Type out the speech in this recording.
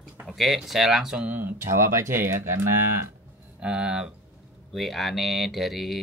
Oke, saya langsung jawab aja ya, karena WA nih dari